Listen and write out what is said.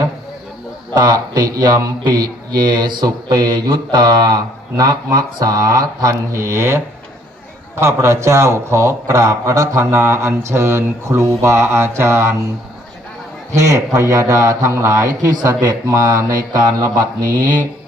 ตติยัมปิเยสุเปยุตตานะมะสาทันเห ข้าพเจ้าขอกราบอาราธนาอัญเชิญครูบาอาจารย์ เทพพยดาทั้งหลายที่เสด็จมาในการระบัดนี้